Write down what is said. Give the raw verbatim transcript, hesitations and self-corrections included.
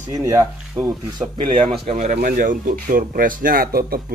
Ya, tuh disepil ya Mas Kameramen ya, untuk door prize-nya atau tebus.